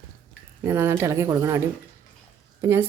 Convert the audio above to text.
ഞാൻ നന്നായിട്ട് ഇളക്കി കൊടുക്കണം അടി. അപ്പം ഞാൻ.